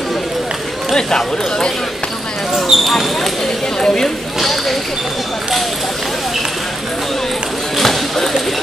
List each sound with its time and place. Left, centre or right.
0.9 s speech: left
2.7 s speech: centre
3.8 s speech: centre
4.4 s speech: centre
7.7 s a sound: centre